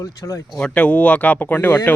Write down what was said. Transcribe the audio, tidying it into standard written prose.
ಚಲೋ ಐತಿ. ಹೊಟ್ಟೆ ಹೂವು ಕಾಪಾಕೊಂಡು ಹೊಟ್ಟೆ.